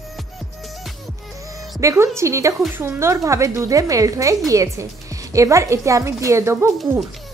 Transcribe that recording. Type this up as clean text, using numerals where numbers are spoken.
দেখুন চিনিটা খুব সুন্দরভাবে দুধে মেল্ট হয়ে গিয়েছে। এবার এতে আমি দিয়ে দেবো গুড়।